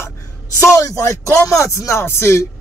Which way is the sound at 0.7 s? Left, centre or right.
Left.